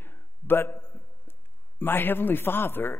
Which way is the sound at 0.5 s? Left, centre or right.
Left.